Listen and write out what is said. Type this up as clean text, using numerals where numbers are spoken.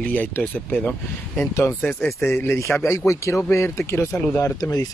Y todo ese pedo. Entonces, le dije: "Ay, güey, quiero verte, quiero saludarte". Me dice.